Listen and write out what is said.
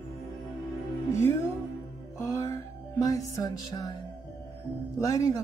You are my sunshine, lighting up.